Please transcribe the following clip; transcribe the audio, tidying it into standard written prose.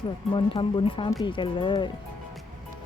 สวดมนต์ทำบุญข้ามปีกันเลย